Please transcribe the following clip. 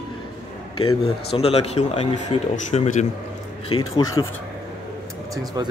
Gelbe Sonderlackierung eingeführt, auch schön mit dem Retro-Schrift bzw.